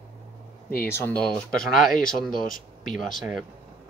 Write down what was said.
Y son dos personas y son dos pibas.